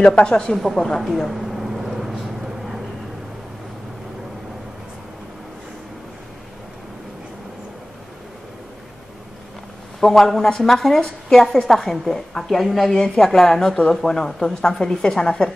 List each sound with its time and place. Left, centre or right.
0.0 s speech: centre
0.6 s a woman's voice: centre
1.0 s a sound: centre
9.9 s a woman's voice: centre